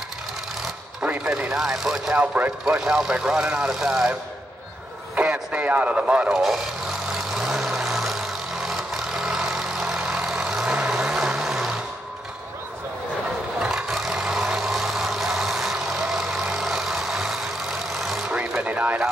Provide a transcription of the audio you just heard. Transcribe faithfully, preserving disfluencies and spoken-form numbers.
three fifty-nine, Butch Helfrich. Butch Helfrich running out of time. Can't stay out of the mud hole. three fifty-nine.